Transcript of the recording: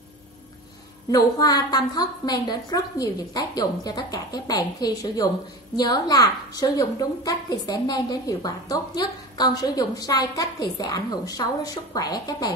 Nụ hoa tam thất mang đến rất nhiều những tác dụng cho tất cả các bạn khi sử dụng. Nhớ là sử dụng đúng cách thì sẽ mang đến hiệu quả tốt nhất, còn sử dụng sai cách thì sẽ ảnh hưởng xấu đến sức khỏe các bạn.